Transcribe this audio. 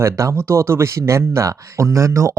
হয়, দামও তো অত বেশি নেন না। অন্যান্য।